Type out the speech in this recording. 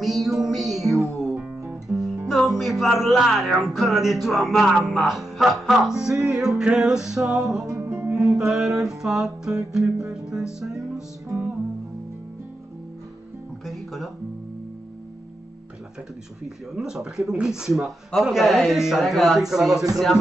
Miu Miu, non mi parlare ancora di tua mamma. Sì, ok, lo so, però il fatto è che per te sei uno sport. Un pericolo? Per l'affetto di suo figlio, non lo so perché è lunghissima. Ok, Però dai, è interessante, una piccola cosa ragazzi, siamo